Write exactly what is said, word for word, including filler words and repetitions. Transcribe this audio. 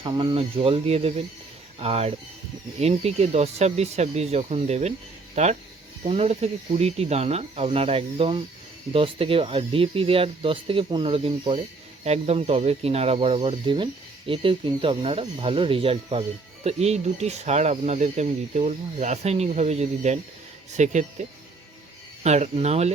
সামান্য জল দিয়ে দেবেন। আর এনপিকে দশ ছাব্বিশ ছাব্বিশ যখন দেবেন, তার পনেরো থেকে কুড়িটি দানা আপনারা একদম দশ থেকে, আর ডিএপি দেওয়ার দশ থেকে পনেরো দিন পরে একদম টবের কিনারা বরাবর দেবেন। এতেও কিন্তু আপনারা ভালো রেজাল্ট পাবেন। তো এই দুটি সার আপনাদেরকে আমি দিতে বলবো, রাসায়নিকভাবে যদি দেন সেক্ষেত্রে, আর না হলে।